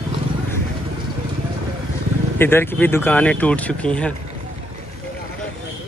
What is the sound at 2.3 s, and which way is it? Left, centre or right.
Speech, centre.